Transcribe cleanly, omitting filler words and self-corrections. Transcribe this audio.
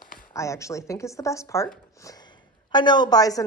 I actually think is the best part. I know Bison